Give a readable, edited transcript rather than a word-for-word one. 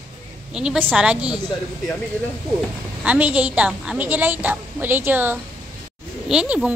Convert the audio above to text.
Yang ni besar lagi. Tapi tak ada putih. Ambil je lah kot. Ambil je hitam. Ambil je lah hitam. Boleh je. Yang ni pun.